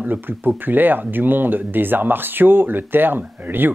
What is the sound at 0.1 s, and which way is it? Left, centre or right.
Speech, right.